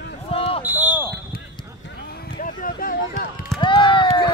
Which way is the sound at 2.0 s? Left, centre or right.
Left.